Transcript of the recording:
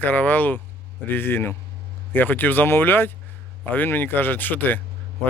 Каравелу резину. Я хотів замовляти, а він мені каже, що ти?